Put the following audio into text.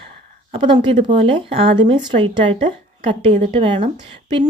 അപ്പോൾ നമുക്കിതുപോലെ ആദ്യമേ സ്ട്രൈറ്റായിട്ട് കട്ട് ചെയ്തിട്ട് വേണം. പിന്നെ.